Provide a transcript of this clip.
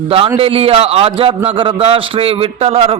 ದಾಂಡೇಲಿಯ ಆಜಾದ್ ನಗರದ ಶ್ರೀ ವಿಠ್ಠಲ.